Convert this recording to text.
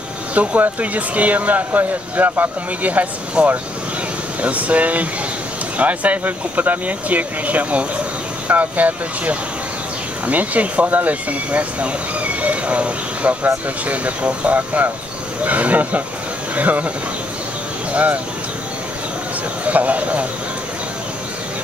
Tu disse que ia me correr gravar comigo e vai fora. Eu sei. Mas isso aí foi culpa da minha tia que me chamou. Ah, quem é tua tia? A minha tia de Fortaleza, você não conhece não. Eu vou procurar tua tia e depois eu vou falar com ela. Beleza. Ah, não sei falar não.